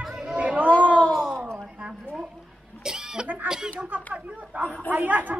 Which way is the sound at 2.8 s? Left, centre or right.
Centre.